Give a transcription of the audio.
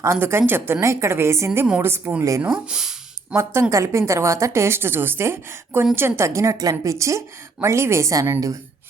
అందుకని చెప్తున్నా. ఇక్కడ వేసింది 3 స్పూన్లేను. మొత్తం కలిపిన తర్వాత టేస్ట్ చూస్తే కొంచెం తగ్గినట్లు అనిపించి మళ్ళీ వేశానండి.